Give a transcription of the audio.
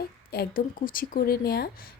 একদম কুচি করে নেওয়া।